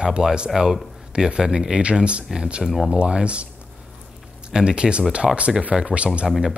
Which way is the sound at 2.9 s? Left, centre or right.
Right.